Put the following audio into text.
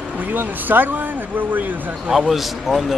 Were you on the sideline? Like, where were you exactly? I was on the